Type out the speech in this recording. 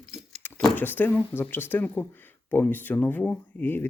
ту частину, запчастинку, повністю нову і.